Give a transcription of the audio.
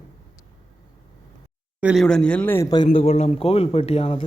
திருநெல்வேலியுடன் எல்லையை பகிர்ந்து கொள்ளும் கோவில்பட்டியானது.